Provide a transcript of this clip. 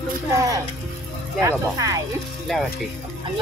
ค่ะ แล้วเหรอบอก แล้วละติ